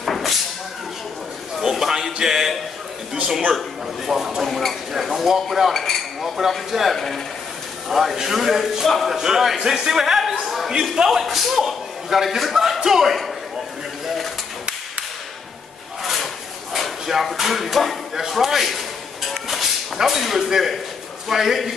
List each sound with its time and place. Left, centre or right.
0.0 s a sound: centre
1.6 s a sound: centre
3.5 s a man's voice: centre
5.5 s cutlery: centre
6.2 s a man's voice: centre
11.1 s a man's voice: centre
14.0 s pigeon: centre
16.0 s a sound: centre
17.2 s a man's voice: centre
19.4 s whip: centre
21.3 s a man's voice: centre